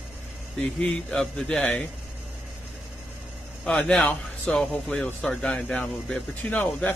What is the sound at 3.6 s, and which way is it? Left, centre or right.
A man's voice, centre.